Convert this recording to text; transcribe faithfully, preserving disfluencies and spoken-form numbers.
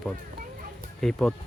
পথ। এই পথ।